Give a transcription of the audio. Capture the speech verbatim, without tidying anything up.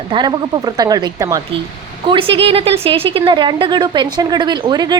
ധനവകുപ്പ് വൃത്തങ്ങൾ വ്യക്തമാക്കി. കുടിശ്ശിക ഇനത്തിൽ ശേഷിക്കുന്ന രണ്ട് ഗഡു പെൻഷൻ ഗഡുവിൽ ഒരു ഗഡു.